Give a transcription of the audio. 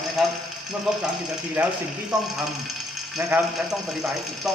นะครับ เมื่อครบ 30 นาทีแล้วสิ่งที่ต้องทำนะครับ และต้องปฏิบัติให้ถูกต้อง